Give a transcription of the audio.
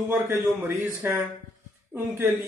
Sugar के जो मरीज़ हैं उनके लिए।